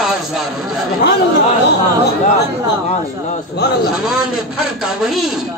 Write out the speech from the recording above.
राजदार हो जाए। ज़माने भर का वही।